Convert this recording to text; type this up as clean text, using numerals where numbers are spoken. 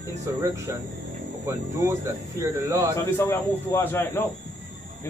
Insurrection upon those that fear the Lord. So this is how we move towards right now. You